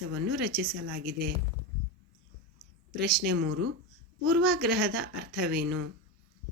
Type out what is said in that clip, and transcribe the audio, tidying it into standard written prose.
ರಚಿಸಲಾಗಿದೆ. ಪ್ರಶ್ನೆ 3: ಪೂರ್ವಾಗ್ರಹದ ಅರ್ಥವೇನು?